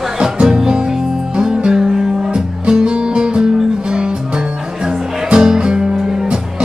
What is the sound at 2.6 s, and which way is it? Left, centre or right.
Music, right.